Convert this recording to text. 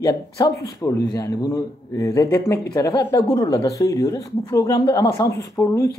Ya Samsunsporluyuz yani, bunu reddetmek bir tarafa, hatta gururla da söylüyoruz. Bu programda ama Samsunsporluyken